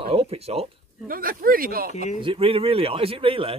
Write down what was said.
I hope it's hot. No, that's really hot. Is it really, really hot? Is it really?